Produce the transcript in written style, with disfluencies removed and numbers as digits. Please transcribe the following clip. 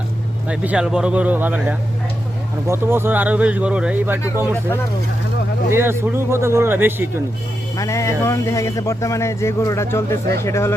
ভাই বিশাল বড় গরু বাজারটা। আর গত বছর আরো বেশি গরু ওঠে, এইবার একটু কম উঠছে। ছোট কত গরুটা বেশি একটু। মানে এখন দেখা গেছে বর্তমানে যে গরুটা চলতেছে সেটা হলো।